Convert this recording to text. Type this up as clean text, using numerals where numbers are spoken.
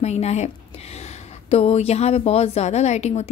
महीना है, तो यहाँ पे बहुत ज़्यादा लाइटिंग होती।